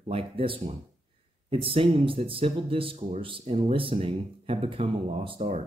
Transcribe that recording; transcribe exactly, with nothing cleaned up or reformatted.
like this one. It seems that civil discourse and listening have become a lost art.